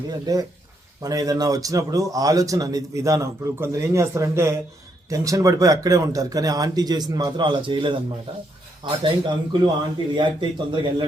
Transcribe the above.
అంటే మనం ఏదన్నా వచ్చినప్పుడు ఆలోచన విధానం. ఇప్పుడు కొందరు ఏం చేస్తారంటే టెన్షన్ పడిపోయి అక్కడే ఉంటారు. కానీ ఆంటీ చేసింది మాత్రం అలా చేయలేదన్నమాట. ఆ టైంకి uncle aunty react అయ్యి తొందరగా వెళ్ళండి.